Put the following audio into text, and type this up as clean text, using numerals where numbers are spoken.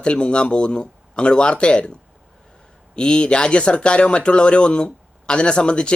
മുങ്ങാൻ പോകുന്നു, അങ്ങോട്ട് വാർത്തയായിരുന്നു. ഈ രാജ്യ സർക്കാരോ മറ്റുള്ളവരോ ഒന്നും അതിനെ സംബന്ധിച്ച്.